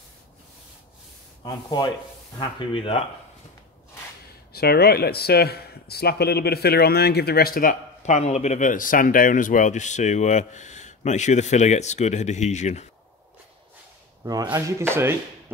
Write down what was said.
I'm quite happy with that. So right, let's slap a little bit of filler on there and give the rest of that panel a bit of a sand down as well, just to make sure the filler gets good adhesion. Right, as you can see,